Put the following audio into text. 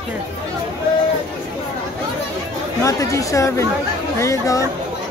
Here. Mataji serving. There you go.